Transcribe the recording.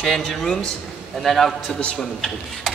Changing rooms, and then out to the swimming pool.